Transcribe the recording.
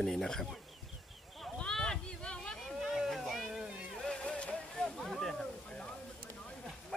นี่นะครับ